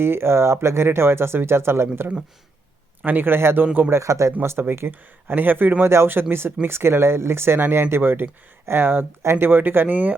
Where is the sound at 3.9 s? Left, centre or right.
Right.